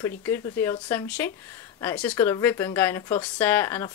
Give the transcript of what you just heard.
Pretty good with the old sewing machine. It's just got a ribbon going across there, and I've